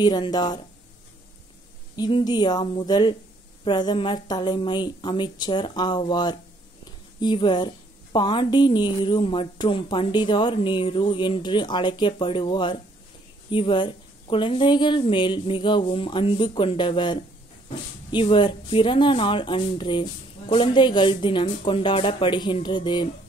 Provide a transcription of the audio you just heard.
பிறந்தார். இந்தியா முதல் பிரதமர் தலைமை அமைச்சர் ஆவார். இவர் பாண்டி நேரு மற்றும் பண்டிதார் நேரு என்று அழைக்கப்படுவார். இவர் குழந்தைகள் மேல் மிகவும் அன்பு கொண்டவர். இவர் பிறந்த நாள் அன்று குழந்தைகள் தினம் கொண்டாடப்படுகின்றது.